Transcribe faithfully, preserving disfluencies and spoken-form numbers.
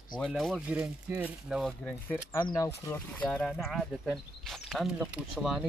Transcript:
و لەوە گرنگتر لەوە گرنگتر ئەم ناو کرۆکی دارانە عادەتەن ئەم لق و چڵانەی.